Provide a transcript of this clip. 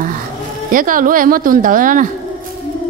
Giờ có lúa em mất tuần tới đó nè.